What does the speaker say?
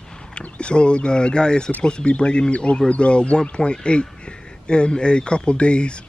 So the guy is supposed to be bringing me over the 1.8 in a couple days.